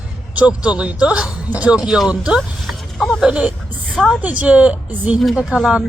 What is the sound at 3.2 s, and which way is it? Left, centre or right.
Speech, centre.